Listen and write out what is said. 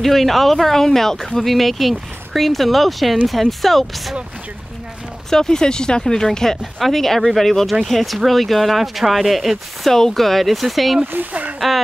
Doing all of our own milk. We'll be making creams and lotions and soaps. I won't be drinking that milk. Sophie says she's not going to drink it. I think everybody will drink it. It's really good. I've tried it. It's so good. It's the same